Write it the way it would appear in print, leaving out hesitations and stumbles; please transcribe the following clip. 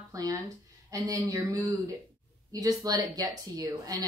Planned, and then your mood, you just let it get to you. And